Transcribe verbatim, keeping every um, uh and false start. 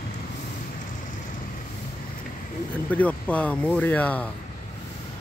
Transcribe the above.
Ganpati Bappa Morya.